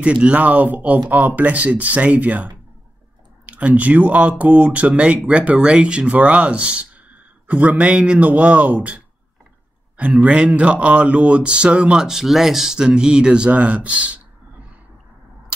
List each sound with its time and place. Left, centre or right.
0.0 s speech: centre